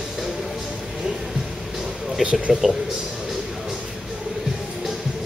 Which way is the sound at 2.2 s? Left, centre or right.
Right.